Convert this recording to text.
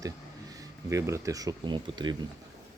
Вибрати, що кому потрібно.